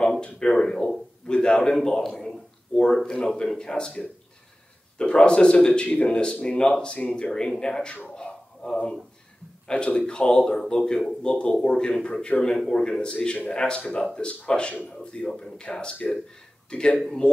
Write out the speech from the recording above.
Prompt burial without embalming or an open casket. The process of achieving this may not seem very natural. I actually called our local organ procurement organization to ask about this question of the open casket to get more.